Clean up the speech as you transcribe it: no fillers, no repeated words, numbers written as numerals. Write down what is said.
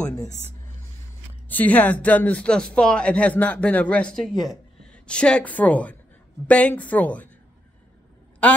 This. She has done this thus far and has not been arrested yet. Check fraud, bank fraud.